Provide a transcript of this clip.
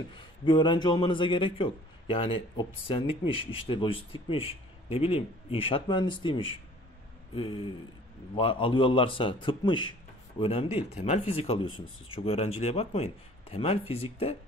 Bir öğrenci olmanıza gerek yok. Yani optisyenlikmiş, işte lojistikmiş, ne bileyim inşaat mühendisliğiymiş, alıyorlarsa tıpmış. Önemli değil. Temel fizik alıyorsunuz siz. Çok öğrenciliğe bakmayın. Temel fizikte.